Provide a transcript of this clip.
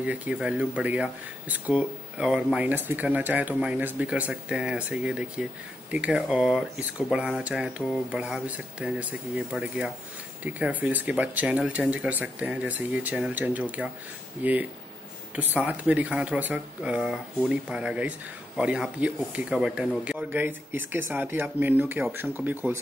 देखिए वॉल्यूम बढ़ गया। इसको और माइनस भी करना चाहे तो माइनस भी कर सकते हैं ऐसे, ये देखिए, ठीक है। और इसको बढ़ाना चाहें तो बढ़ा भी सकते हैं, जैसे कि ये बढ़ गया, ठीक है। फिर इसके बाद चैनल चेंज कर सकते हैं, जैसे ये चैनल चेंज हो गया, ये तो साथ में दिखाना थोड़ा सा हो नहीं पा रहा गाइस। और यहाँ पे ये ओके का बटन हो गया। और गाइस इसके साथ ही आप मेन्यू के ऑप्शन को भी खोल